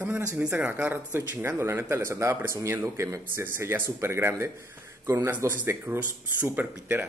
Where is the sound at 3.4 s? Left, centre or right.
Right.